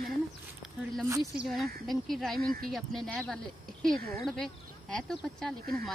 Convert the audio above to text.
मैंने ना थोड़ी लंबी सी जो है ना डंकी ड्राइविंग की अपने नहर वाले रोड पे, है तो कच्चा लेकिन।